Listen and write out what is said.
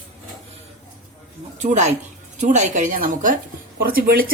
ചൂടായി കഴിഞ്ഞാൽ നമുക്ക് കുറച്ച് വെളിച്ചെണ്ണ.